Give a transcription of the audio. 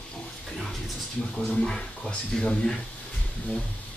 No, teďka nějak něco s těma kozama, jako asi ty za mě. No.